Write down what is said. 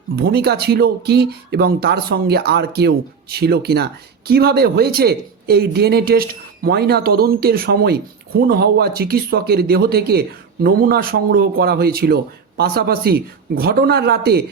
ভূমিকা ছিল কি এবং তার সঙ্গে আর কেউ ছিল কিনা। কিভাবে হয়েছে এই ডিএনএ টেস্ট? ময়না তদন্তের সময় খুন হওয়া চিকিৎসকের দেহ থেকে নমুনা সংগ্রহ করা হয়েছিল। পাশাপাশি ঘটনার রাতে